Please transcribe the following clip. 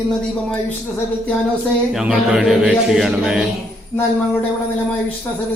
ദീപമായ വിശുദ്ധ സെബസ്ത്യാനോസേ, ഞങ്ങൾക്ക് വേണ്ടി അപേക്ഷിക്കണമേ. നന്മകളുടെ വിളനിലമായ വിശുദ്ധ.